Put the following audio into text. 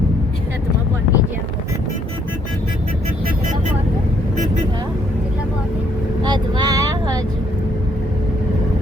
અધમાં પહોંચી ગયા. હા? અધમાં આયા હજુ.